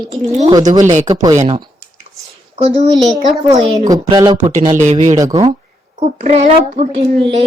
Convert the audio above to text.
కొదువు లేకపోయెను. కొదువు లేకపోయెను. కుప్రలో పుట్టిన లేవీయుడగు కుప్రలో పుట్టిన.